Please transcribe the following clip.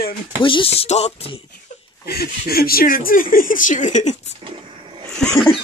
We just stopped it. Shoot it to me, shoot it.